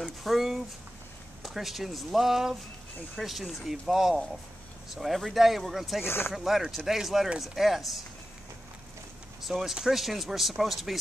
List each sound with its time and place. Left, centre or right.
0.2 s speech: centre
6.0 s speech: left
6.3 s speech: centre
9.4 s speech: centre